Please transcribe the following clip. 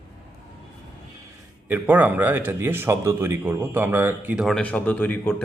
এরপর আমরা এটা দিয়ে শব্দ তৈরি করব। তো আমরা কি ধরনের শব্দ তৈরি করতে